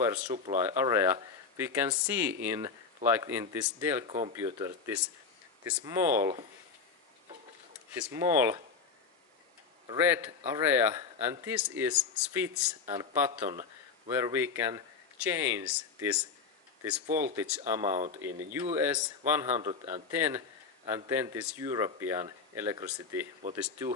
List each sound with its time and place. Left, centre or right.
0.0 s a man's voice: centre
7.9 s a man's voice: centre
9.8 s a man's voice: centre
17.7 s speech: right
18.8 s a man's voice: centre
20.1 s a man's voice: centre